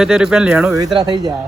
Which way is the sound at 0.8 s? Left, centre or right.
Centre.